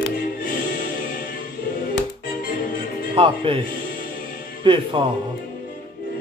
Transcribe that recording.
Happy before.